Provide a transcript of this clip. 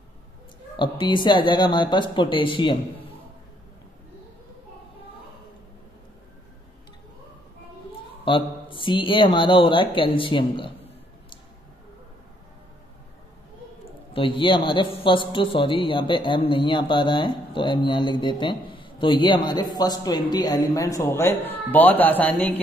और P से आ जाएगा हमारे पास पोटेशियम, और Ca हमारा हो रहा है कैल्शियम का। तो ये हमारे फर्स्ट, सॉरी यहाँ पे M नहीं आ पा रहा है तो M यहाँ लिख देते हैं। तो ये हमारे फर्स्ट 20 एलिमेंट्स हो गए। बहुत आसानी के।